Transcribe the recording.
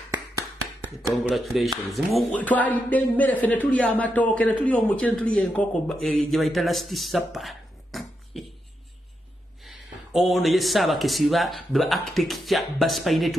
Congratulations. Twalidde emmere ffe, ne tulya amatooke, ne tulya omuceere, ne tulya enkoko gye bayita Last Supper. Ono ye Ssaabakesi ba architecture ba Spy.